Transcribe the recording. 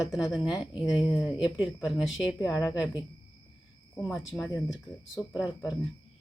கத்துனதுங்க. இது எப்படி இருக்குது பாருங்கள், ஷேப்பே அழகாக எப்படி கூமாச்சி மாதிரி வந்திருக்கு. சூப்பராக இருக்குது பாருங்கள்.